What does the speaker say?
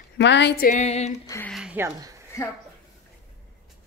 My turn. يلا.